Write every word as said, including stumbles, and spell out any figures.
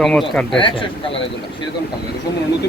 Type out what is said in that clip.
চমৎকার দেখেন। একশো কালার এগুলো, সেরকম কালার, এগুলো সম্পূর্ণ নতুন।